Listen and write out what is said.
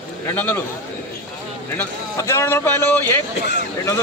200, 200, 1800 రూపాయలు, 200.